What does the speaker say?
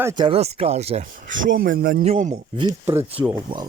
Катя розкаже, що ми на ньому відпрацьовували.